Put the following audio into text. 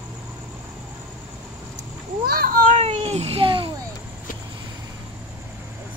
What are you doing?